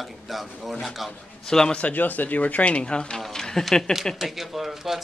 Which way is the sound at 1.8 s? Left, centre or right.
Left.